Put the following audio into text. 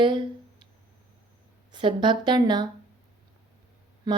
सद्भक्तांना.